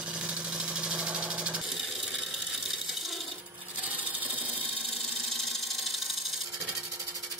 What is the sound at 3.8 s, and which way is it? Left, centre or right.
Wood, right.